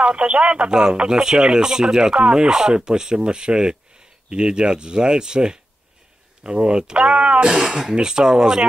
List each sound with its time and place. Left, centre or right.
0.0 s speech: right
7.4 s speech: centre